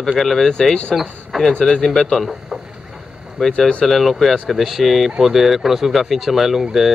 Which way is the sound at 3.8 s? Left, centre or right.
Centre.